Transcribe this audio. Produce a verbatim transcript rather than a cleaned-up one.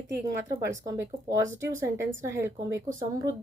ರೀತಿ ಮಾತ್ರ ಬಳಸ್ಕೊಬೇಕು. ಪಾಸಿಟಿವ್ ಸೆಂಟೆನ್ಸ್ನ ಹೇಳ್ಕೊಬೇಕು. ಸಮೃದ್ಧ.